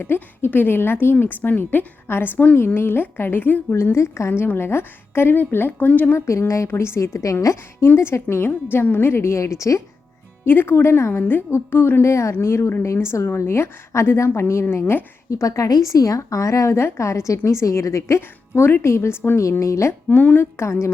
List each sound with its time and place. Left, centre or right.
0.0 s a woman's voice: left
1.2 s a woman's voice: left
3.9 s a woman's voice: left
4.3 s a woman's voice: left
6.1 s a woman's voice: left
6.7 s a woman's voice: left
7.4 s a woman's voice: left
10.4 s a woman's voice: left
12.0 s a woman's voice: left
15.3 s a woman's voice: left
19.4 s a woman's voice: left
20.1 s a woman's voice: left
20.4 s a woman's voice: left